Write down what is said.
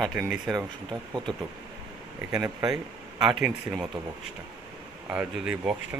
খাটের নিচের অংশটা কতটুকু, এখানে প্রায় 8 ইঞ্চির মতো বক্সটা। আর যদি বক্সটা